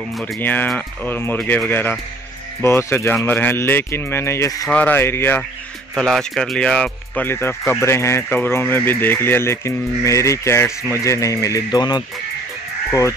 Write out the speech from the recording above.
मुर्गियाँ और मुर्गे वगैरह बहुत से जानवर हैं। लेकिन मैंने ये सारा एरिया तलाश कर लिया, परली तरफ कब्रें हैं, कब्रों में भी देख लिया, लेकिन मेरी कैट्स मुझे नहीं मिली। दोनों को।